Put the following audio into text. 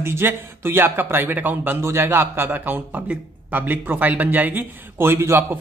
दीजिए, तो ये आपका प्राइवेट अकाउंट बंद हो जाएगा, आपका account public profile बन जाएगी। कोई भी जो आपको